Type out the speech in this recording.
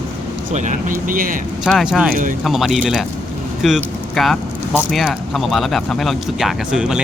สวยนะ ไม่แย่ ใช่ใช่ ดีเลย ทำออกมาดีเลยแหละ คือการ์ดบล็อกเนี้ยทำออกมาแล้วแบบทำให้เรารู้สึกอยากจะซื้อมาเล่น.